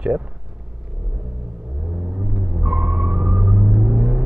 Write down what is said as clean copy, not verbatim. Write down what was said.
Jet.